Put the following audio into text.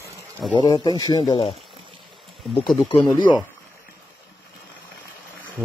Agora já tá enchendo, olha lá. A boca do cano ali, ó.